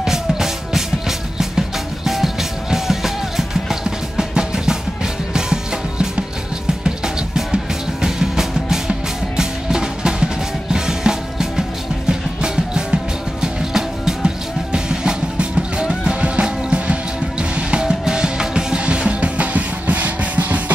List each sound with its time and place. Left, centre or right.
0.0 s music: centre
2.0 s music: centre
7.3 s music: centre; by 20.7 s right